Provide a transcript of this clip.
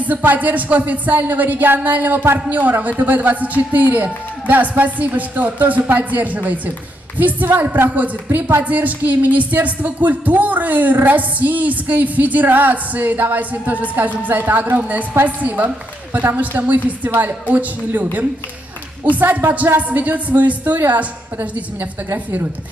За поддержку официального регионального партнера ВТБ-24. Да, спасибо, что тоже поддерживаете. Фестиваль проходит при поддержке Министерства культуры Российской Федерации. Давайте им тоже скажем за это огромное спасибо, потому что мы фестиваль очень любим. Усадьба «Джаз» ведет свою историю аж... Подождите, меня фотографируют.